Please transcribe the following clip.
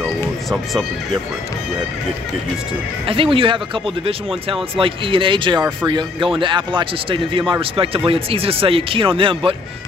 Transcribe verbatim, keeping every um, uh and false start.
Know, some, something different you had to get, get used to. I think when you have a couple of Division One talents like E and A J R for you going to Appalachian State and V M I respectively, it's easy to say you keen on them, but